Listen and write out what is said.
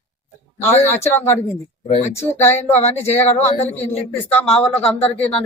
అచ్చరం గడిపింది. వచ్చి డ్రైన్లు అవన్నీ చేయగలరు, అందరికి ఇండ్లు ఇప్పిస్తా, మా వాళ్ళకి అందరికి నన్ను.